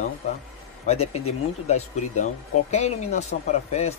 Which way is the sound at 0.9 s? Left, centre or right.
Centre.